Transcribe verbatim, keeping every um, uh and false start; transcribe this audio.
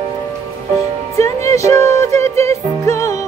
Dernier jour du disco.